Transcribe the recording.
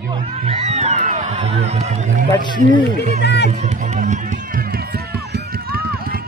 Точнее.